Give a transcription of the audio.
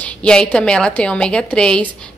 E aí também ela tem ômega 3.